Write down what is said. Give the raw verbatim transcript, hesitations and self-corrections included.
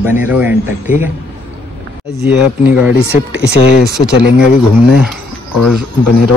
बने रहो एंड तक, ठीक है। ये अपनी गाड़ी शिफ्ट, इसे इससे चलेंगे अभी घूमने और बने रहो।